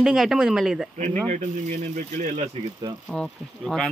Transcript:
Trending item ನಿಮ್ಮಲ್ಲಿ ಇದೆ. Trending items ನಿಮ್ಗೆ ಏನೇನು ಬೇಕು ಹೇಳಿ ಎಲ್ಲ ಸಿಗುತ್ತೆ. ಓಕೆ.